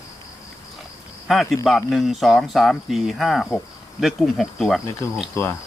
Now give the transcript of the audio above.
50 บาท 1 2 3 4 5 6ได้กุ้ง6ตัว ได้ครึ่ง6ตัว